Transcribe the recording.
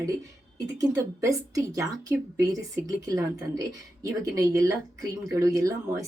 ಇದಕ್ಕಿಂತ ಬೆಸ್ಟ್ ಯಾಕೆ ಬೇರೆ ಸಿಗ್ಲಿಕ್ಕಿಲ್ಲ ಅಂತಂದರೆ, ಇವಾಗಿನ ಎಲ್ಲ ಕ್ರೀಮ್ಗಳು, ಎಲ್ಲ.